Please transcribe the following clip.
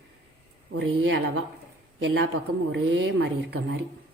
ஒரே அளவாக எல்லா பக்கமும் ஒரே மாதிரி இருக்க மாதிரி.